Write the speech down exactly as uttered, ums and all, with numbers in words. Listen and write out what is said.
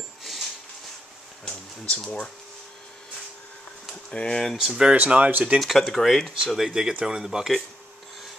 Um, and some more. And some various knives that didn't cut the grade, so they, they get thrown in the bucket.